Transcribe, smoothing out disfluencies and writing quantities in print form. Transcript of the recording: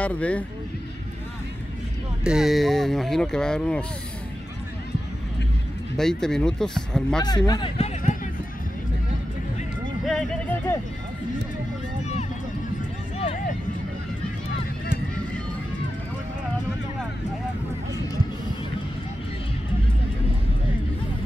Tarde. Me imagino que va a haber unos 20 minutos al máximo.